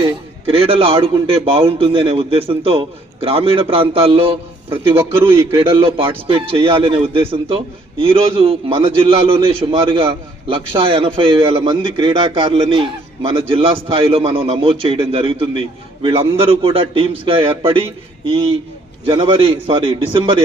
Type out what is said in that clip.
క్రీడలు ఆడుకుంటే బాగుంటుంది అనే ఉద్దేశంతో గ్రామీణ ప్రాంతాల్లో ప్రతి ఒక్కరూ ఈ క్రీడల్లో పార్టిసిపేట్ చేయాలనే ఉద్దేశంతో ఈరోజు మన జిల్లాలోనే సుమారుగా 1,80,000 మంది క్రీడాకారులని మన జిల్లా స్థాయిలో మనం నమోదు చేయడం జరుగుతుంది. వీళ్ళందరూ కూడా టీమ్స్గా ఏర్పడి ఈ డిసెంబర్.